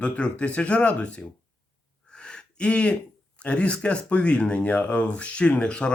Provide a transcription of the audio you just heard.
До 3000 градусів. І різке сповільнення в щільних шарах.